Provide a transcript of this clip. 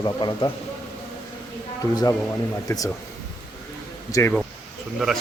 आपण आता तुळजा भवानी मातेचं. जय भवानी. सुंदर.